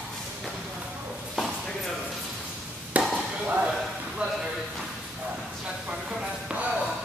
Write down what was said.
Take another one. Good luck, Larry. Got the partner coming out.